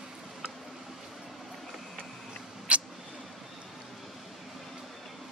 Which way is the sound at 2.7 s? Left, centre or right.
Right.